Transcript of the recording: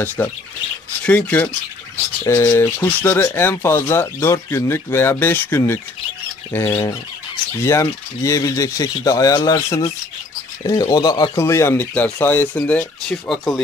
Arkadaşlar. Çünkü kuşları en fazla 4 günlük veya 5 günlük yem yiyebilecek şekilde ayarlarsınız. O da akıllı yemlikler sayesinde, çift akıllı.